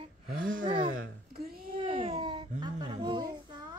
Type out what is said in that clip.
그래. 아빠랑 뭐 했어?